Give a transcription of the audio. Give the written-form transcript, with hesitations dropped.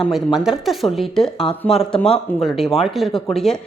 நம்ம இது மந்திரத்தை சொல்லிட்டு ஆத்மார்த்தமாக உங்களுடைய வாழ்க்கையில் இருக்கக்கூடிய